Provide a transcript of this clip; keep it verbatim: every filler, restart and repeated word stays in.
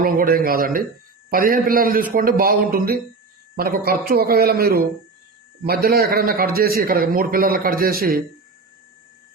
కూడా ఏం కాదండి. పదిహేను పిల్లర్లు తీసుకోండి, బాగుంటుంది. మనకు ఖర్చు ఒకవేళ మీరు మధ్యలో ఎక్కడైనా కట్ చేసి, ఇక్కడ మూడు పిల్లర్లు కట్ చేసి.